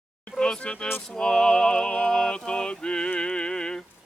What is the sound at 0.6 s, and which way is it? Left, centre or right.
Speech, left.